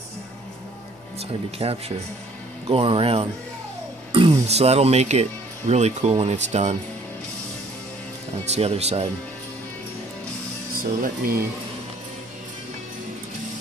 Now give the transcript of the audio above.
It's hard to capture. Going around. So that'll make it really cool when it's done. That's the other side. So let me